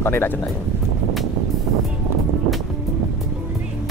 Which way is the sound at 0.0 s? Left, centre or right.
Left.